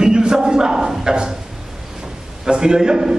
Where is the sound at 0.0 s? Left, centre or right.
Right.